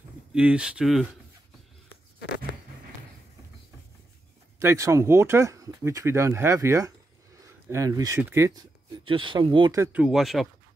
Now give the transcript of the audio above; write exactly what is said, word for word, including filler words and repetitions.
Is to take some water, which we don't have here, and we should get just some water to wash up.